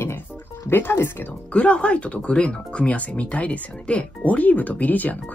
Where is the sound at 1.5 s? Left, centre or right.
Left.